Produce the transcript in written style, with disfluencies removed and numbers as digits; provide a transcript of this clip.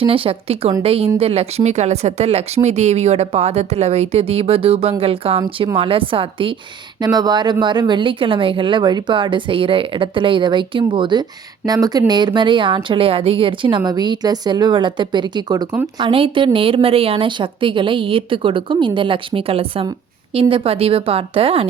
சக்தி கொண்ட இந்த லக்ஷ்மி கலசத்தை லக்ஷ்மி தேவியோட பாதத்தில் வைத்து தீப தூபங்கள் காமிச்சு மலர் சாத்தி நம்ம வாரம் வாரம் வெள்ளிக்கிழமைகளில் வழிபாடு செய்கிற இடத்துல இதை வைக்கும்போது நமக்கு நேர்மறை ஆற்றலை அதிகரித்து நம்ம வீட்டில் செல்வ வளத்தை பெருக்கி கொடுக்கும். அனைத்து நேர்மறையான சக்திகளை ஈர்த்து கொடுக்கும் இந்த லக்ஷ்மி கலசம். இந்த பதிவை பார்த்த.